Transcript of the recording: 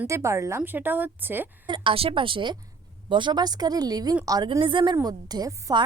জানতে পারলাম সেটা হচ্ছে আশেপাশে বসবাসকারী লিভিং অর্গানিজমের মধ্যে।